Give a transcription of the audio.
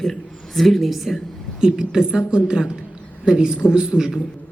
Звільнився і підписав контракт на військову службу.